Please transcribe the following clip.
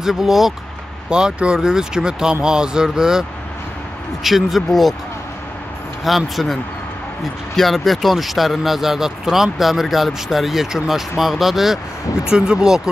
Blok, bax, gördüyünüz kimi tam hazırdır. İkinci blok həmçinin, yəni beton işlərini nəzərdə tuturam, dəmir qəlib işləri yekunlaşmaqdadır. Üçüncü blokun